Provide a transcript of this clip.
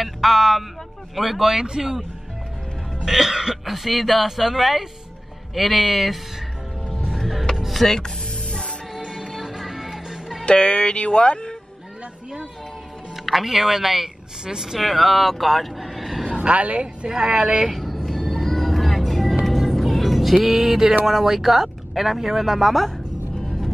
And we're going to see the sunrise. It is 6:31. I'm here with my sister. Oh God, Ale, say hi, Ale. She didn't want to wake up, and I'm here with my mama.